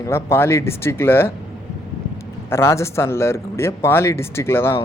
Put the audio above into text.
Poly டிஸ்ட்ரிக்டில், ராஜஸ்தானில் இருக்கக்கூடிய பாலி டிஸ்ட்ரிக்டில் தான்.